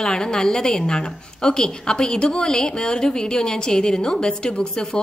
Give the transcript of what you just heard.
നല്ലത് എന്നാണ്. ഓക്കെ, അപ്പൊ ഇതുപോലെ വേറൊരു വീഡിയോ ഞാൻ ചെയ്തിരുന്നു, best books for.